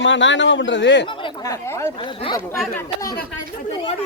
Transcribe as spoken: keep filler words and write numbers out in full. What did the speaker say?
நான் என்னம்மா பண்றது?